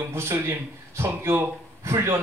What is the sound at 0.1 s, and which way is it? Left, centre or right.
A man's voice, right.